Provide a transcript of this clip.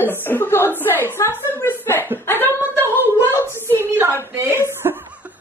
For God's sakes, have some respect. I don't want the whole world to see me like this.